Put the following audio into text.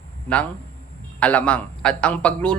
ng alamang. At ang pagluluto